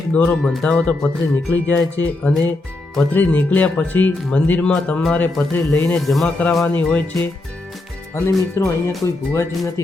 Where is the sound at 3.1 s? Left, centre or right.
Left.